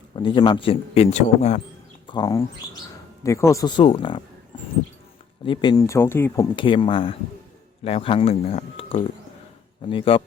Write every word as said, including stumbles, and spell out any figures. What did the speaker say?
วันนี้จะมาเปลี่ยนเปลี่ยนโช้คนะครับของ เดโคสู้ๆนะครับ อันนี้เป็นโช้คที่ผมเคลมมา แล้วครั้งหนึ่งนะครับคือ อันนี้ก็